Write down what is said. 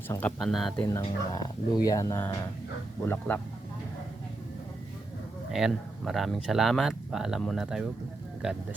Sangkapan natin ng luya na bulaklak. Ayan, maraming salamat. Paalam muna tayo. God bless.